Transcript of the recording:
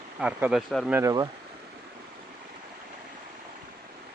Arkadaşlar merhaba.